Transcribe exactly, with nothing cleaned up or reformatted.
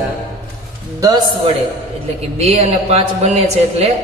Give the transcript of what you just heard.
દસ વડે, એટલે કે બે અને પાંચ બને છે એટલે.